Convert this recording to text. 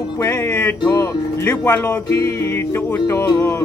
ပှဲၤထီၣ် လၢပှၤလီၢ်ခံတအိၣ်တီ